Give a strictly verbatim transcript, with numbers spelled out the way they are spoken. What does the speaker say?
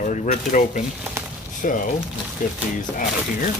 I already ripped it open. So let's get these out of here.